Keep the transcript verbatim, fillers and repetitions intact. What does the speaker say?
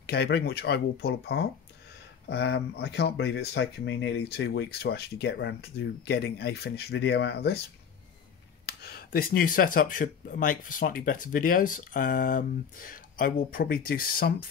cabling, which I will pull apart. Um, I can't believe it's taken me nearly two weeks to actually get round to getting a finished video out of this. This new setup should make for slightly better videos. Um, I will probably do something.